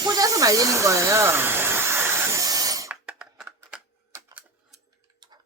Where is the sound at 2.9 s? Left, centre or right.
Centre.